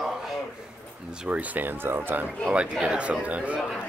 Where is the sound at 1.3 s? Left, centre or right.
Right.